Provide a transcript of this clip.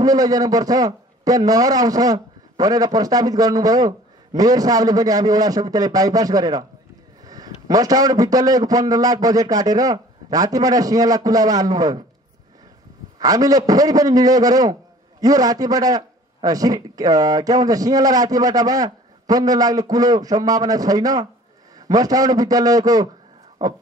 कुलो लैजानुपर्छ, त्यहाँ नहर आउँछ भनेर प्रस्तावित गर्नुभयो। मेयर साहबले पनि हामी वडा समितिलाई बाइपास गरेर मस्टाउन विद्यालयको 15 लाख बजेट काटेर रातिबाट सिंहला कुलामा हाल्नुभयो। हामीले फेरि पनि निर्णय गऱ्यौँ, यो रातिबाट के भन्छ सिंहला रातिबाटामा 15 लाखले कुलो सम्भावना छैन। मस्टाउन विद्यालयको।